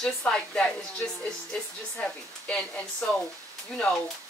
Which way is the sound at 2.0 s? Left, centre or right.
Centre.